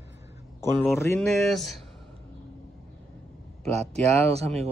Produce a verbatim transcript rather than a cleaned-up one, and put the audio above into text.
Con los rines plateados, amigos.